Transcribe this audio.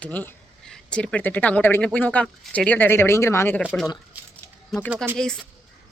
ഇനി ചെരുപ്പെടുത്തിട്ടിട്ട് അങ്ങോട്ട് എവിടെയെങ്കിലും പോയി നോക്കാം. ചെടികളുടെ ഇടയിൽ എവിടെയെങ്കിലും മാങ്ങയൊക്കെ കിടപ്പുണ്ടോന്ന് നോക്കി നോക്കാം ഗെയ്സ്.